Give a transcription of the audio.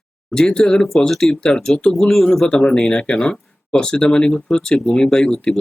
যেহেতু এখানে পজিটিভ, তার যতগুলি অনুপাত আমরা নেই না কেন, cos theta মানে হচ্ছে ভূমি বাই অতিভুজ।